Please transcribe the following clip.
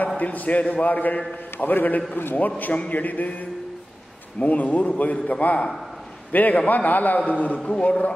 சேருவார்கள். அவர்களுக்கு மோட்சம் எளிது. 3 ஊர் போயிருக்கமா, வேகமா 4வது ஊருக்கு ஓடுறோம்.